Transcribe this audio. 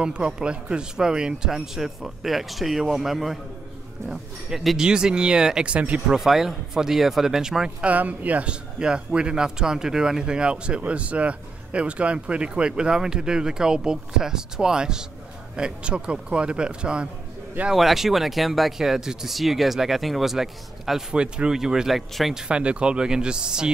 Run properly because it's very intensive, the XTU on memory. Yeah. Did you use any XMP profile for the benchmark? Yes. Yeah, we didn't have time to do anything else. It was going pretty quick. With having to do the cold bug test twice, it took up quite a bit of time. Yeah, well, actually, when I came back to see you guys, like I think it was like halfway through, you were like trying to find the cold bug and just see.